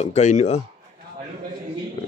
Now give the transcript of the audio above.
Cây nữa.